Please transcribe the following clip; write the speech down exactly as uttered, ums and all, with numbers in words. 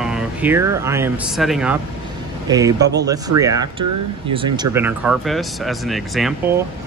Here I am setting up a bubble lift reactor using Turbinicarpus as an example.